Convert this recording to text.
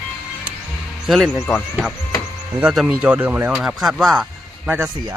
เครื่องเล่นกันก่อนนะครับ อันนี้ก็จะมีจอเดิมมาแล้วนะครับ คาดว่าน่าจะเสีย